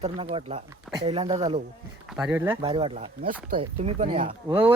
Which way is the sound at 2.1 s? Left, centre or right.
Centre.